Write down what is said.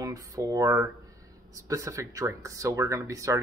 For specific drinks. So we're going to be starting.